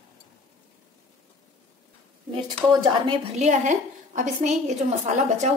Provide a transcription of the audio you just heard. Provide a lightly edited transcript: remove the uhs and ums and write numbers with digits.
मिर्च को जार में भर लिया है। अब इसमें ये जो मसाला बचा